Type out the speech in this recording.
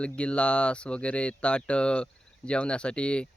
Glass वगैरे, ताटं जेवण्यासाठी.